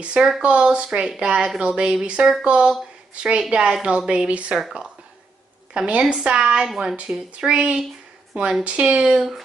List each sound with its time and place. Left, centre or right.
0.0 s a woman's voice: right
5.9 s a woman's voice: right
9.0 s a woman's voice: centre